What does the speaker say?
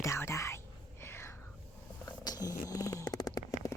ดาวได้ โอเค